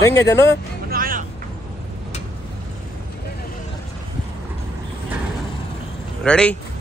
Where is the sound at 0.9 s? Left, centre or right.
Right.